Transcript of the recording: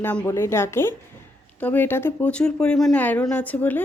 নাম বলেই ডাকে। তবে এটাতে প্রচুর পরিমাণে আয়রন আছে বলে।